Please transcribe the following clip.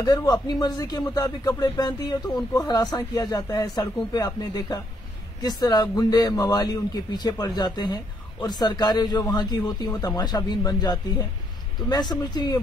अगर वो अपनी मर्जी के मुताबिक कपड़े पहनती है तो उनको हरासा किया जाता है। सड़कों पे आपने देखा किस तरह गुंडे मवाली उनके पीछे पड़ जाते हैं और सरकारें जो वहाँ की होती हैं वो तमाशाबीन बन जाती हैं। तो मैं समझती हूँ ये।